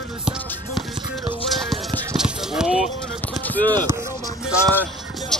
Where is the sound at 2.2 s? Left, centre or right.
Centre.